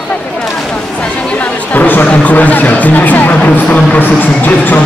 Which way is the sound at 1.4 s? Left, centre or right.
Left.